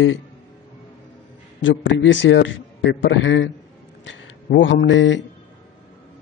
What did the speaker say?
जो previous year paper हैं वो हमने।